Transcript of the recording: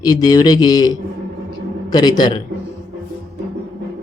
ಈ ದೇವರಿಗೆ ಕರೀತಾರೆ.